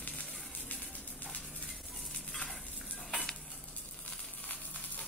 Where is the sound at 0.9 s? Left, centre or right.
Left.